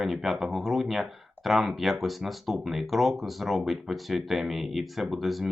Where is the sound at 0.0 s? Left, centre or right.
Centre.